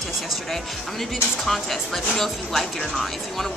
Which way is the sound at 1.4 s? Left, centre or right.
Centre.